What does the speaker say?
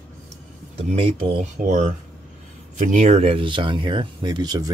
The maple or veneer that is on here. Maybe it's a